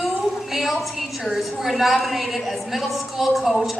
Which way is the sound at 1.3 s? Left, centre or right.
Centre.